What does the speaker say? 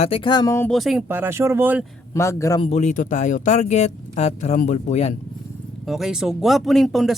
Atik ha mga bossing, para sure ball, magrambulito tayo. Target at rumble po yan. Okay, so gwapo ning.